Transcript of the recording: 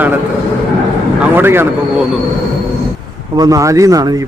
അങ്ങോട്ടേക്കാണ് ഇപ്പോൾ പോകുന്നത്. അപ്പോൾ 4-ൽ നിന്നാണ് എനിക്ക്.